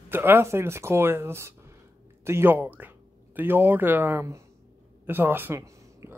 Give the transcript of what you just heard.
The other thing that's cool is the yard. The yard is awesome.